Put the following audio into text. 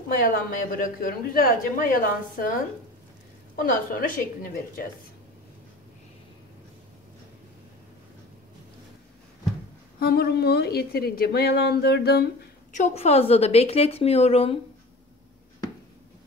Mayalanmaya bırakıyorum. Güzelce mayalansın. Ondan sonra şeklini vereceğiz. Hamurumu yeterince mayalandırdım. Çok fazla da bekletmiyorum.